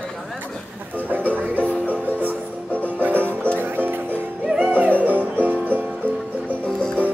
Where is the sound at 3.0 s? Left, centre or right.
Right.